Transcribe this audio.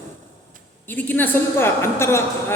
ಇದಕ್ಕಿನ್ನ ಸ್ವಲ್ಪ ಅಂತರ.